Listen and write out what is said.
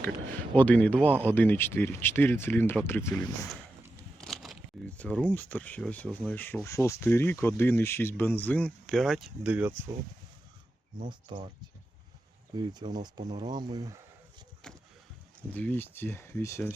1,2, 1,4, 4 циліндра, 3 циліндра. Дивіться, Румстер, щось я знайшов. Шостий рік, 1,6 бензин, 5900 на старті. Дивіться, у нас панорамою. 280.